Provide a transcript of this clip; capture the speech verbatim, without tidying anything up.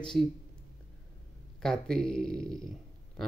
Έτσι κάτι.